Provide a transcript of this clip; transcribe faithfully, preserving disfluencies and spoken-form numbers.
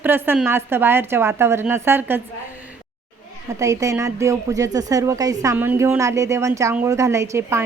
प्रसन्न असतं बाहेरच्या वातावरणासारखंच. आता इथे ना देवपूजेचं सर्व काही सामान घेऊन आले, देवांची आंघोळ घालायचे, पाणी.